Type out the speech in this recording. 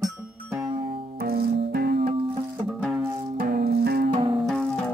(no speech)